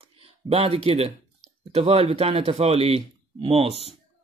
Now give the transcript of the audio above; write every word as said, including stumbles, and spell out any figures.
بعد كده التفاعل بتاعنا تفاعل إيه؟ ماص.